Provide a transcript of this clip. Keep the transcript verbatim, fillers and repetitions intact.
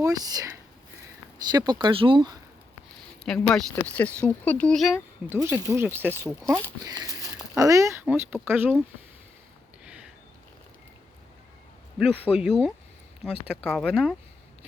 Ось ще покажу, як бачите, все сухо дуже, дуже-дуже все сухо. Але ось покажу Blue for You. Ось така вона.